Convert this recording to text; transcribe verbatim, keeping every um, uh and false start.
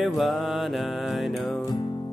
One I know.